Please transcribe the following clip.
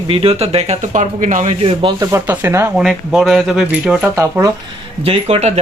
ভিডিওতে দেখাতে পারবো কিনা আমি বলতে পারতাছি না, অনেক বড় হয়ে যাবে ভিডিওটা। তারপরও যেই কটা।